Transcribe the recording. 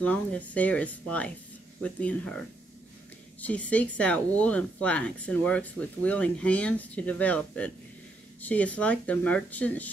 Long as there is life within her. She seeks out wool and flax and works with willing hands to develop it. She is like the merchant.